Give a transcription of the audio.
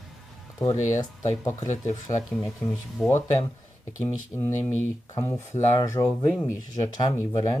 który jest tutaj pokryty wszelakim jakimś błotem, jakimiś innymi kamuflażowymi rzeczami wręcz.